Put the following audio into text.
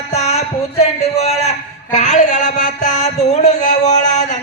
பார்த்தா பூச்செண்டு போல, காலுகளை பார்த்தா தூணுக போல.